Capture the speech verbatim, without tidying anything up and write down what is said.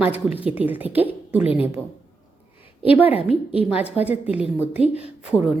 মাছগুলিকে তেল থেকে তুলে নেব। এবার আমি এই মাছ ভাজার তেলের মধ্যেই ফোড়ন।